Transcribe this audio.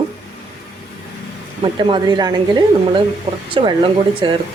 മറ്റേ മാതിരിയിലാണെങ്കിൽ നമ്മൾ കുറച്ച് വെള്ളം കൂടി ചേർത്ത്.